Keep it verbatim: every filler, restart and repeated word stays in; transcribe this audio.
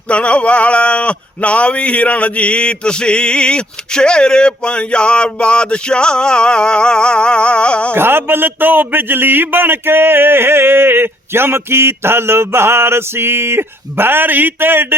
والا ناں وی رنجیت سی، شیرے پنجاب بادشاہ۔ کابل توں بجلی بن کے چمکی تلوار سی، بیری تے۔